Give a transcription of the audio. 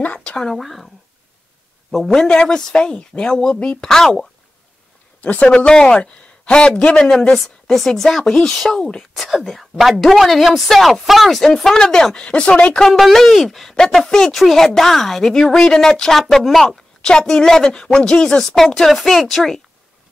Not turn around. But when there is faith, there will be power. And so the Lord had given them this example. He showed it to them by doing it himself first in front of them. And so they couldn't believe that the fig tree had died. If you read in that chapter of Mark, chapter 11, when Jesus spoke to the fig tree.